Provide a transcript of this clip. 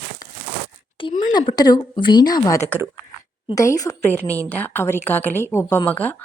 ತಿಮ್ಮಣ್ಣ ಭಟ್ಟರು ವೀಣಾವಾದಕರು. ದೈವ ಪ್ರೇರಣೆಯಿಂದ ಅವರಿಗಾಗಲೇ ಒಬ್ಬ ಮಗ.